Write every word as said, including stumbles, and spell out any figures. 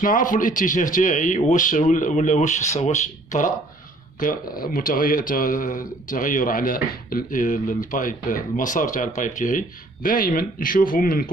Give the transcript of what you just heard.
نعرفوا الاتجاه تاعي واش ولا واش واش طرأ متغير تغير على ال pipe، المسار تاع ال pipe تاعي. دائما نشوفوا من.